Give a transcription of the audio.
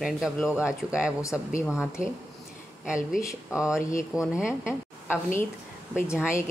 Friend का vlog आ चुका है, वो सब भी वहाँ थे। एलविश और ये कौन है, अवनीत। भाई जहाँ ये।